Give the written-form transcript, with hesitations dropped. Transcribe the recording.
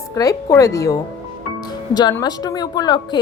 Subscribe করে দিও। জন্মাষ্টমী উপলক্ষে।